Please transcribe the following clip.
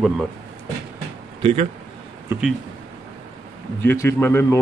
बनना, ठीक है, क्योंकि ये चीज़ मैंने नोट।